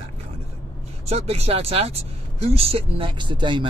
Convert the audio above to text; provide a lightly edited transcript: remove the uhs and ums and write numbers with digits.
That kind of thing. So big shout out. Who's sitting next to Dame